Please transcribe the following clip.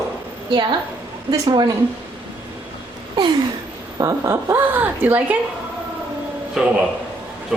Yeah, this morning. Do you like it? 잠깐만.